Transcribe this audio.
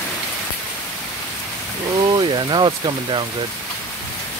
Oh yeah, now it's coming down good.